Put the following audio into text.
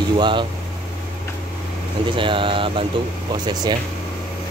Dijual. Nanti saya bantu prosesnya.